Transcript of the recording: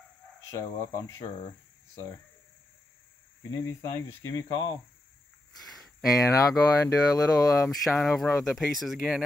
show up, I'm sure. So if you need anything, just give me a call. And I'll go ahead and do a little shine over of the pieces again.